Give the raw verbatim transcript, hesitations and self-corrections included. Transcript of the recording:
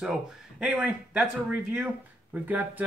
So anyway, that's a review. We've got. Uh,